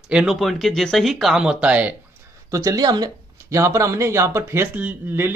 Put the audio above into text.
एनो point के जैसा ही काम होता है। तो चलिए हमने यहाँ पर फेस ले।